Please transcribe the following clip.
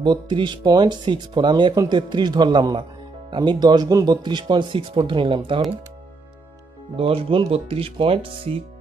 32.64। আমি এখন 33 ধরলাম না, আমি 10 গুণ 32.64 ধরে নিলাম। তাহলে 10 গুণ 32.6।